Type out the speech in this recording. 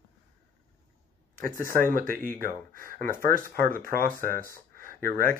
It's the same with the ego. In the first part of the process, you're